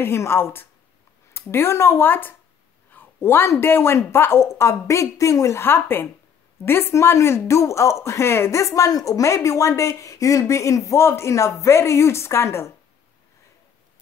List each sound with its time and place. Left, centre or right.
0.0 s a woman's voice: left